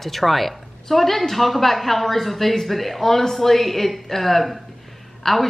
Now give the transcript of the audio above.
To try it. So I didn't talk about calories with these, but honestly, I was